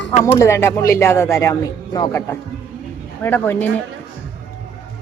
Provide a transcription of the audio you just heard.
ആ മുള്ളു വേണ്ട, മുള്ളില്ലാതെ തരാം അമ്മി. നോക്കട്ടെ അമ്മയുടെ പൊന്നിന്.